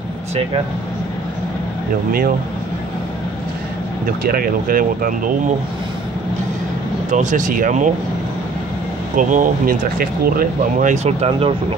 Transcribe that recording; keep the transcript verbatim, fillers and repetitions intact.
Seca. Dios mío. Dios quiera que no quede botando humo. Entonces sigamos como mientras que escurre, vamos a ir soltando los